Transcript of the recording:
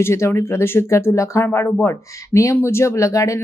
ચેતવણી પ્રદર્શિત કરતું લખાણવાળું બોર્ડ નિયમ મુજબ લગાડેલ.